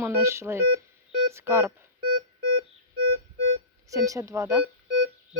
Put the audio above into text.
Ми знайшли скарб. 72, да?